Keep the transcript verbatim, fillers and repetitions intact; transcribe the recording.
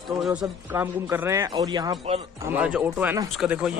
तो ये सब काम कुम कर रहे हैं और यहाँ पर हमारा जो ऑटो है ना उसका देखो।